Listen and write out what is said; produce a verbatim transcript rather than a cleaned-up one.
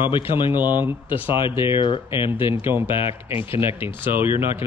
Probably coming along the side there and then going back and connecting. So you're not gonna